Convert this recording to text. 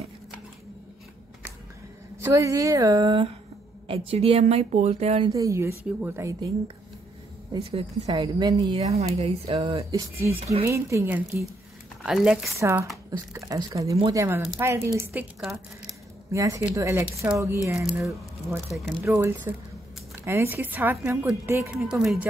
सो ये HDMI port है और इधर USB port I think. इसको रखते साइड में। नहीं है हमारी गाइस इस चीज़ की मेन थिंग यानी कि अलेक्सा, उसका रिमोट है Amazon fire TV stick का। यहाँ से तो अलेक्सा होगी एंड बहुत सारे कंट्रोल्स एंड इसके साथ में हमको देखने को मिल।